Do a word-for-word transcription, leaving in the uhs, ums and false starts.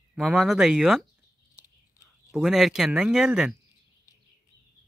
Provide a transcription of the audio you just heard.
Mamanı da yiyorsun. Bugün erkenden geldin.